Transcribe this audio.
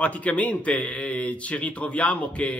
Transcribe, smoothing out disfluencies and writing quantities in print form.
Praticamente ci ritroviamo che